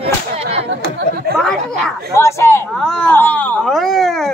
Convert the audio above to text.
बाहर। बस है। हाँ।